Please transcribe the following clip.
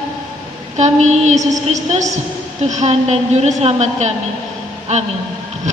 Kami, Yesus Kristus, Tuhan dan Juru Selamat kami. Amin.